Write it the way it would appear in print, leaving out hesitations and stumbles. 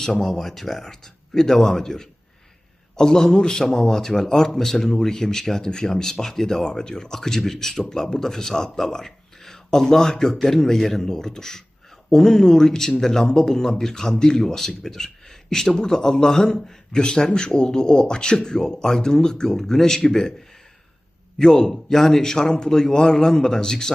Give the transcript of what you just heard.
Semavati ve ard. Ve devam ediyor. Allah nur semavati vel ard mesele nuri kemişkatin fiyâ misbah diye devam ediyor. Akıcı bir üslupla. Burada fesahat da var. Allah göklerin ve yerin nurudur. Onun nuru içinde lamba bulunan bir kandil yuvası gibidir. İşte burada Allah'ın göstermiş olduğu o açık yol, aydınlık yol, güneş gibi yol, yani şarampula yuvarlanmadan zikzak.